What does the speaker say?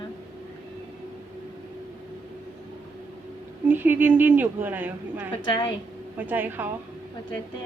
นี่คือดิ้นดิ้นอยู่คืออะไรวะพี่ไม้ หัวใจ หัวใจเขา หัวใจเต้น